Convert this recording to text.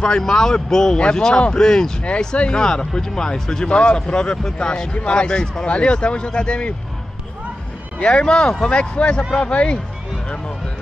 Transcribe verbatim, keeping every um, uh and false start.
Vai mal é bom, a gente É bom. Aprende. É isso aí. Cara, foi demais, foi demais. Top. Essa prova é fantástica. É demais. Parabéns, parabéns. Valeu, tamo junto, Ademir. E aí, irmão, como é que foi essa prova aí? Irmão,